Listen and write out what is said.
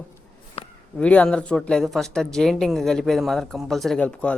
Video అందరూ చూడట్లేదు. First అది జాయింటింగ్ కలిపేది మాత్రం కంపల్సరీ కలుపుకోవాలి.